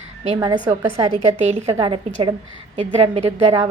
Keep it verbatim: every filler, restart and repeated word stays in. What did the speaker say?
మీ మనసు ఒక్కసారిగా తేలికగా అనిపించడం, నిద్ర మెరుగ్గా రావడం.